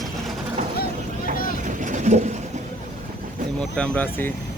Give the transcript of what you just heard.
এই মুহূর্তে আমরা আছি।